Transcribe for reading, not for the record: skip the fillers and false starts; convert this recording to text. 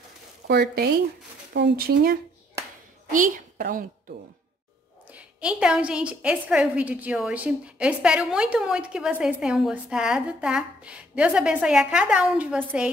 Cortei, pontinha e pronto. Então, gente, esse foi o vídeo de hoje. Eu espero muito, muito que vocês tenham gostado, tá? Deus abençoe a cada um de vocês.